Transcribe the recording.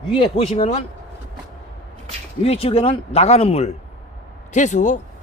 위에 보시면은 위에 쪽에는 나가는 물, 태수.